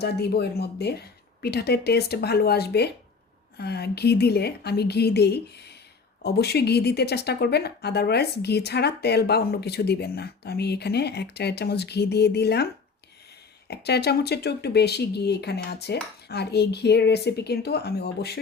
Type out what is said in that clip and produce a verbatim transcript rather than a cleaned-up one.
যা দিব এর মধ্যে পিঠাতে টেস্ট ভালো আসবে ঘি দিলে। আমি ঘি দিই, অবশ্যই ঘি দিতে চেষ্টা করবেন, আদারওয়াইজ ঘি ছাড়া তেল বা অন্য কিছু দিবেন না। তো আমি এখানে এক চায়ের চামচ ঘি দিয়ে দিলাম। এক চায়ের চামচের চেয়েও একটু বেশি ঘি এখানে আছে। আর এই ঘিয়ের রেসিপি কিন্তু আমি অবশ্যই।